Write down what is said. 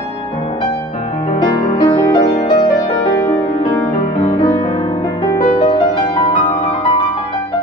(no speech)